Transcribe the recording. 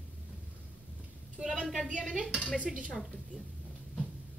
चूल्हा बंद कर दिया मैंने, मैं इसे डिश आउट करती हूँ।